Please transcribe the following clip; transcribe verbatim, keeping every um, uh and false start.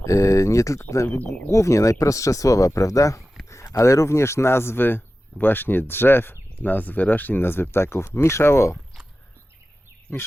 Nie tylko, głównie najprostsze słowa, prawda? Ale również nazwy właśnie drzew, nazwy roślin, nazwy ptaków. Miszałow.